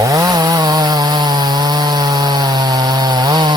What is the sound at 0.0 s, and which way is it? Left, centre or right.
Chainsaw, right.